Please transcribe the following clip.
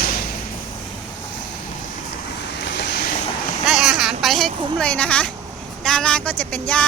ได้อาหารไปให้คุ้มเลยนะคะ ด้านล่างก็จะเป็นหญ้า